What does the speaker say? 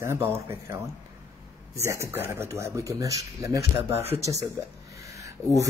باوەڕ پێکراون زیاتر بگەڕێ بە دوای بۆی کە مێشک لە مێشکتا باشتر چەسە بە. و.